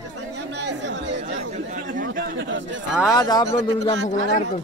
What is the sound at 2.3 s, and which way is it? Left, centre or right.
Speech, right.